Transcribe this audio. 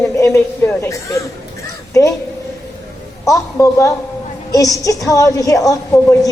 Emekli öğretmenim. Ve Akbaba, eski tarihi Akbaba.